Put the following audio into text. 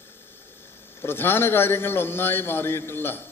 പ്രധാന കാര്യങ്ങളിൽ ഒന്നായി മാറിയിട്ടുള്ള.